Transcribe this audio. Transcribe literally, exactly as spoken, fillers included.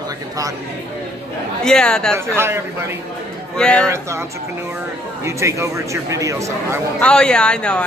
I can talk. Yeah, that's it. Hi, everybody. We're Yeah. here at the Entrepreneur. You take over. It's your video, so I won't. Oh yeah, I know.